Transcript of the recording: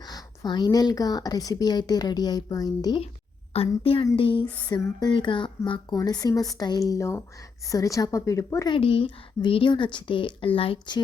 ఫైనల్గా రెసిపీ అయితే రెడీ అయిపోయింది. అంతే అండి, సింపుల్గా మా కోనసీమ స్టైల్లో సొరచేప పిడుపు రెడీ. వీడియో నచ్చితే లైక్ చేయండి.